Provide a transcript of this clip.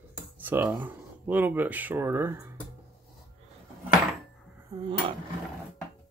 It's a little bit shorter. Not